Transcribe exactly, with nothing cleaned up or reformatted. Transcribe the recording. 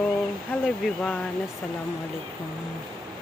Hello everyone, আসসালামু আলাইকুম।